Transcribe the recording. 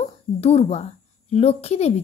দূর্বা। Lakshmi Devi.